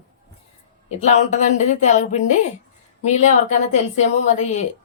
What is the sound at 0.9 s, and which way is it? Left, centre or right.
A woman's voice, centre.